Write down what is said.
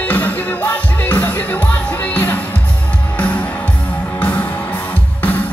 I'll give you what you need, I'll give you what you need.